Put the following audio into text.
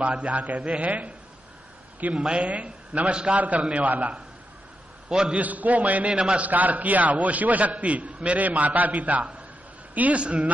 बात यहां कहते हैं कि मैं नमस्कार करने वाला और जिसको मैंने नमस्कार किया वो शिव शक्ति मेरे माता पिता, इस।